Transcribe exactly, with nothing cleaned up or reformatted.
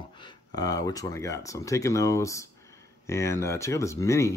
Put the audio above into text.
uh, which one I got. So I'm taking those, and uh, check out this mini.